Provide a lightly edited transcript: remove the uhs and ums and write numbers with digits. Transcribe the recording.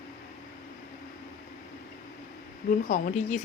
ลุ้นของวันที่